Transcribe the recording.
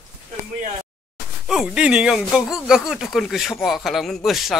मैया। औ दिनै आं गाखो गाखो दखानखौ साफा खालामगोन बोस्रां।